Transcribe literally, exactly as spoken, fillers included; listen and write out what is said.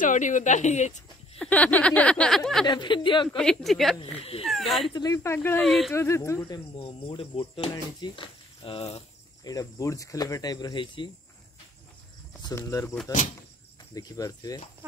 ଚଢି ଓଦା ହେଇଯାଇଛି। ଭିଡିଓ ଗାଡି ଚଲେଇକି ପାଗଳ ହେଇଯାଇଛି ବୋଧେ। ମୁଁ ଗୋଟେ ମୁଁ ଗୋଟେ ବୋଟଲ ଆଣିଛି। ଏଇଟା ବୁର୍ଜ ଖଲିଫା ଟାଇପର ହେଇଛି, ସୁନ୍ଦର ବୋଟଲ, ଦେଖିପାରୁଥିବେ।